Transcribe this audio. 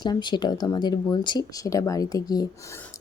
সেটাও তোমাদের বলছি, সেটা বাড়িতে গিয়ে।